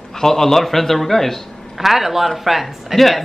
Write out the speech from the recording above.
A lot of friends that were guys. I had a lot of friends. Yeah,